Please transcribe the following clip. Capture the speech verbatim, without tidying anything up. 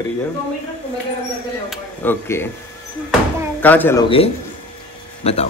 दो मिनट रखो, मैं गरम करके ले आऊँ। ओके, कहाँ चलोगे बताओ?